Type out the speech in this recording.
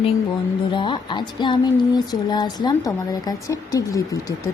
বন্ধুরা, আজকে আমি নিয়ে চলে আসলাম তোমাদের কাছে টিকলি পিঠে। তো।